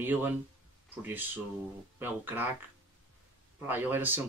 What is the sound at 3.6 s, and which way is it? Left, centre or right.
Speech, centre.